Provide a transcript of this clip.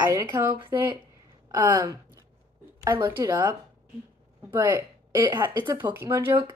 I didn't come up with it. I looked it up, but it's a Pokemon joke.